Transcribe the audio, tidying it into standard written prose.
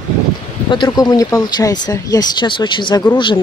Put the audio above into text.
По-другому не получается. Я сейчас очень загружена.